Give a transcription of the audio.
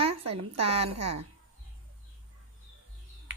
ใส่น้ำตาลค่ะ